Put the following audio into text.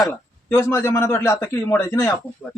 लागला. तेव्हाच माझ्या मनात वाटलं आता केळी मोडायची नाही आपण.